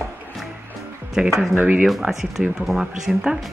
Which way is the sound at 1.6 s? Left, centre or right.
Right.